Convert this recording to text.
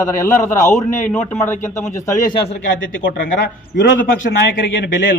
ಅದಾರ, ಎಲ್ಲರೂ ಅದಾರ. ಅವ್ರನ್ನೇ ನೋಟ್ ಮಾಡೋದಕ್ಕಿಂತ ಮುಂಚೆ ಸ್ಥಳೀಯ ಶಾಸಕರಿಗೆ ಆದ್ಯತೆ ಕೊಟ್ರಂಗಾರ ವಿರೋಧ ಪಕ್ಷ ನಾಯಕರಿಗೆ ಏನು ಬೆಲೆ ಇಲ್ಲ.